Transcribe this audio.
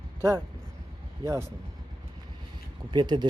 Так, ясно. Купити.